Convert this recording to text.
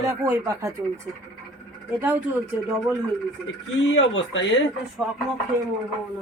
দেখো ওই পাখা চলছে, এটাও চলছে, ডবল হয়ে গেছে। কি অবস্থা এ? এটা শখ মখ খেয়ে মরবো না।